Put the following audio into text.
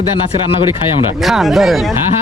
দেন, আজকে রান্না করে খাই আমরা। খান, ধরেন। হ্যাঁ।